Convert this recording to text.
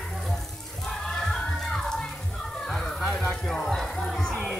誰だ誰だ今日。